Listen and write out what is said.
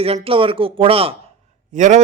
గంటల వరకు కూడా 20.